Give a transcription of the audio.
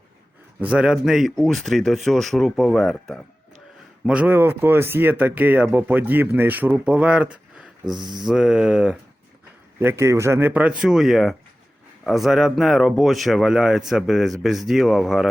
Зарядний устрій до цього шуруповерта. Можливо, в когось є такий або подібний шуруповерт, який вже не працює, а зарядне робоче валяється без діла в гаражі.